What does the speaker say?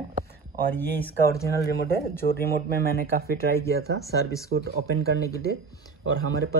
और ये इसका ओरिजिनल रिमोट है, जो रिमोट में मैंने काफ़ी ट्राई किया था service code open करने के लिए। और हमारे पास।